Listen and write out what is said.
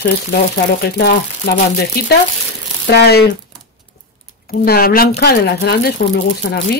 Eso es lo que es la bandejita. Trae una blanca de las grandes, como me gustan a mí.